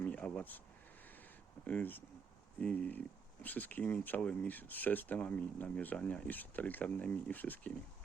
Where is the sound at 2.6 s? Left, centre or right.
Centre.